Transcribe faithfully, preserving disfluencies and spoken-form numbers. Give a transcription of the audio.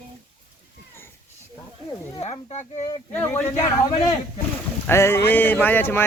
এই মাছ আছে, মাছ।